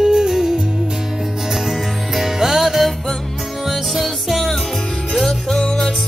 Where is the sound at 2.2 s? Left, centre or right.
Centre.